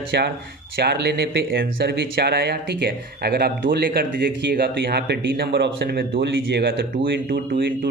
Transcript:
4, 4 लेने पे आंसर भी 4 आया, ठीक है। अगर आप 2 लेकर देखिएगा तो यहाँ पे D number option में 2 लीजिएगा तो 2 इंटू 2 इंटू।